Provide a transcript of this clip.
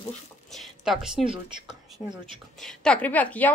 Так, снежочек, снежочек. Так, ребятки, я